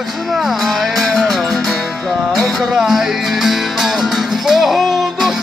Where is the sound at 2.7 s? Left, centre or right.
Centre.